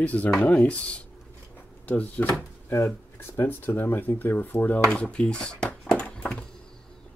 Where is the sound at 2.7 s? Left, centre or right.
Left.